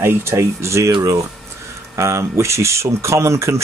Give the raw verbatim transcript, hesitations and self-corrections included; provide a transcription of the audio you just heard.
eight eight zero, um, which is some common control.